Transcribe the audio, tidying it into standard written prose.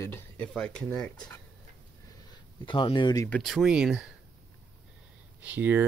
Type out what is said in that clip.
If I connect the continuity between here.